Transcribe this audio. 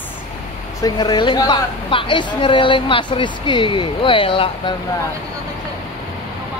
Sing ngeriling Pak Is ngeriling Mas Rizky iki. Welak tenan.